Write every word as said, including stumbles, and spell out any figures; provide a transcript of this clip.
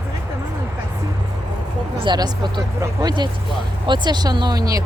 Зараз потут проходять. Оце, шановні.